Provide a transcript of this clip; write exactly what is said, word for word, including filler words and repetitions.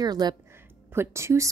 Your lip, put two